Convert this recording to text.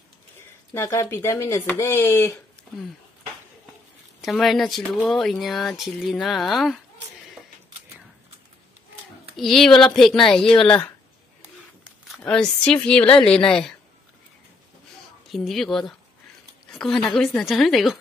Naga vitamin ase de. Chamra ena chilibo, ena chili na. ये वाला फेंकना है, ये वाला। और सिर्फ ये वाला लेना है। Hindi bhi ko to. Kuma Nagamese najane dekho.